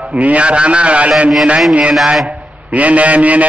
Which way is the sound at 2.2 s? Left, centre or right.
Centre.